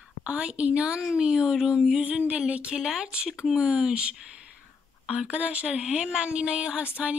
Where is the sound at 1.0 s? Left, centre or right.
Centre.